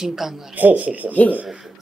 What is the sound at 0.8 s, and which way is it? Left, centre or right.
Hoot, right.